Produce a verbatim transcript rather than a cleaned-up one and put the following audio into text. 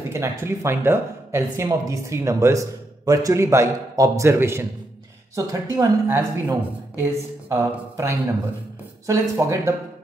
We can actually find the L C M of these three numbers virtually by observation. So thirty-one, as we know, is a prime number. So let's forget the